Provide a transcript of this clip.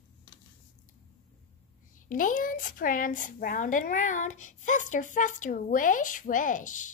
Dance, prance, round and round, faster, faster, wish, wish.